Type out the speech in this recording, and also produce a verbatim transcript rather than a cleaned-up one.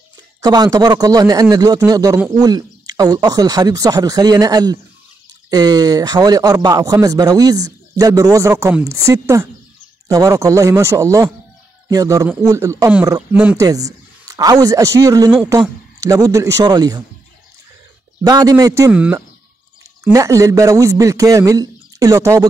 طبعا تبارك الله نقلنا دلوقتي نقدر نقول، أو الأخ الحبيب صاحب الخلية نقل حوالي أربع أو خمس براويز. ده البرواز رقم ستة، تبارك الله ما شاء الله، نقدر نقول الأمر ممتاز. عاوز أشير لنقطة لابد الإشارة ليها. بعد ما يتم نقل البراويز بالكامل إلى طابق.